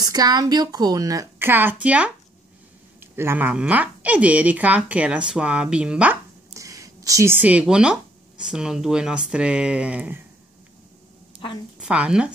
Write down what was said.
Scambio con Katia, la mamma, ed Erika, che è la sua bimba. Ci seguono, sono due nostre fan.